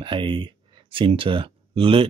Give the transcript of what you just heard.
A seem to lurch.